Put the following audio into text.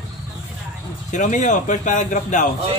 Si Romeo, first paragraph daw.